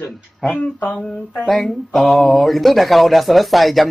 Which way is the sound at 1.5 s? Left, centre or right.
Centre.